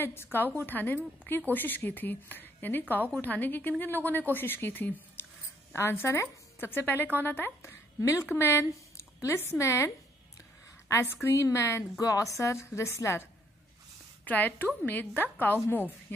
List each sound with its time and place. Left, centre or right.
0.0 s a woman's voice: left
7.7 s a woman's voice: left
8.4 s a woman's voice: left
14.2 s a woman's voice: left